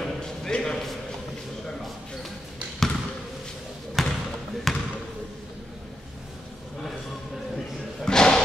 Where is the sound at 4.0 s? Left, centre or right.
Centre.